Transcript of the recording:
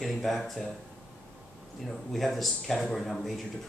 Getting back to, we have this category now, major depression.